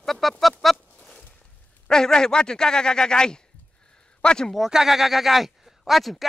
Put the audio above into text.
Up, up, up, up. Right here, right here. Watch him. Guy, guy, guy, guy, guy. Watch him, boy. Guy, guy, guy, guy, guy. Watch him.